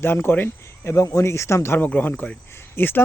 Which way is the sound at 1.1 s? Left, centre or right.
Left.